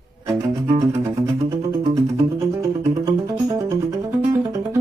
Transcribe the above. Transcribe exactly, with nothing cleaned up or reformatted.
(no speech)